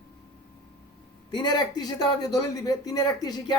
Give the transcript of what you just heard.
3-এর 31-এ তারা যে দলিল দিবে, 3-এর 31-এ কি?